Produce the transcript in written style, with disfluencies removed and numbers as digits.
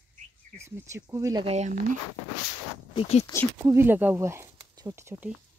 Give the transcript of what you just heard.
इसमें चीकू भी लगाया हमने, देखिए चीकू भी लगा हुआ है छोटे छोटे।